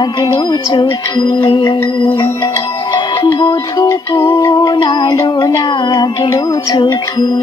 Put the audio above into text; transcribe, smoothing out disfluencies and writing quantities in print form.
লাগলো চোখে, বধূ কোন আলো লাগলো চোখে।